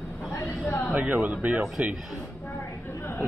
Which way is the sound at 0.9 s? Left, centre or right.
Right.